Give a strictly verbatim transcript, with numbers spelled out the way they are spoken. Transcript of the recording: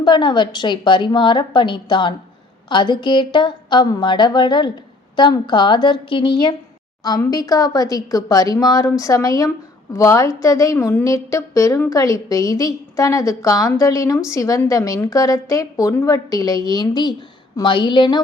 என்பனவற்றைப் பரிமாறப் பணித்தான். அது கேட்ட அம் மடவழல் தம் காதற்கினிய அம்பிகாபதிக்குப் பரிமாறும் சமயம் வாய்த்ததை முன்னிட்டுப் பெருங்களிப்பெய்தித் தனது காந்தளினும் சிவந்த மென்கரத்தே பொன் வட்டிலை ஏந்தி மயிலென.